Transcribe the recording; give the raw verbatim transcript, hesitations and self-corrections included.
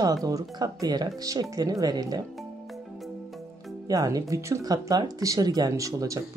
Aşağı doğru katlayarak şeklini verelim. Yani bütün katlar dışarı gelmiş olacak.